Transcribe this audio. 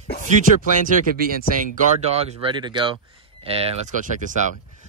Future plans here could be insane. Guard dogs ready to go. And let's go check this out.